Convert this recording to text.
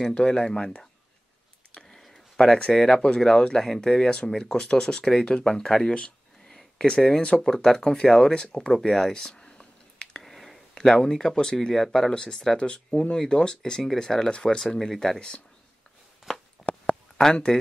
De la demanda. Para acceder a posgrados, la gente debe asumir costosos créditos bancarios que se deben soportar con fiadores o propiedades. La única posibilidad para los estratos 1 y 2 es ingresar a las fuerzas militares. Antes.